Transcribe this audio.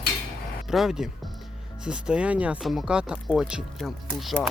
Правді, состояние самоката очень прям ужасное.